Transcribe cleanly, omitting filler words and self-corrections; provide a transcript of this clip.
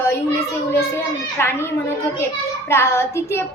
इवलेसे इवलेसे प्राणी म्हणत होते. तिथे.